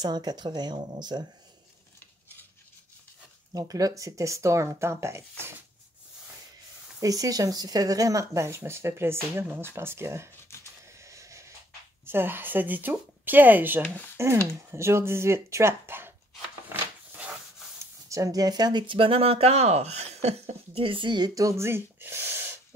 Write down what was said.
191. Donc là, c'était Storm, tempête. Et ici, je me suis fait vraiment... Ben, je me suis fait plaisir. Non, je pense que ça dit tout. Piège. Jour 18, trap. J'aime bien faire des petits bonhommes encore. Dizzy, étourdi.